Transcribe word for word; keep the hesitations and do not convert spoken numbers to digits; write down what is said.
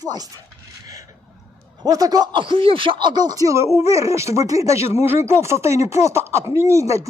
Власть. Вот такая охуевшая, оголтелая уверенность, что вы, значит, мужиков в состоянии просто отменить, блядь.